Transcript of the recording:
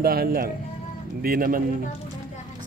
Dahan lang. Hindi naman.